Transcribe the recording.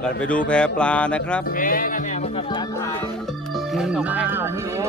กันไปดูแพปลานะครับ